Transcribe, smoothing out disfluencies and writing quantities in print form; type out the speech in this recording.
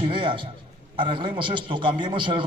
Ideas, arreglemos esto, cambiemos el